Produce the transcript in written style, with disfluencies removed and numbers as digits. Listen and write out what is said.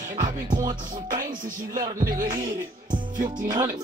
I've been going through some things since you let a nigga hit it. 1500.